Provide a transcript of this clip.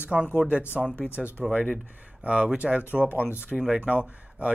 Discount code that Soundpeats has provided, which I'll throw up on the screen right now.